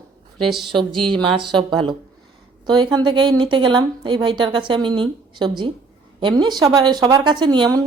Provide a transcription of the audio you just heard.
Fresh সবজি, মাছ সব ভালো। তো এখান থেকেই নিতে গেলাম, এই ভাইটার কাছে আমি নিই সবজি। এমনি সবার কাছে নিই, এমন।